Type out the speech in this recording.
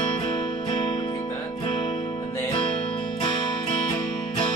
Repeat that, and then.